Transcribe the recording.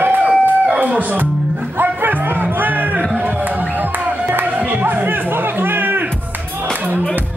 One more song. I pissed on a tree! I pissed on a tree!